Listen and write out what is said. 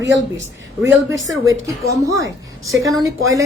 Real bits, real বিটসের wait কি কম হয়? সেখানে উনি কয়লা।